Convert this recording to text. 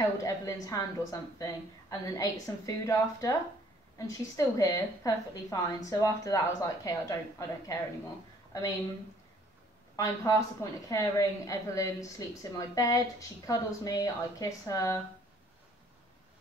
Held Evelyn's hand or something, and then ate some food after. And she's still here, perfectly fine. So after that, I was like, okay, I don't care anymore. I mean, I'm past the point of caring. Evelyn sleeps in my bed. She cuddles me. I kiss her.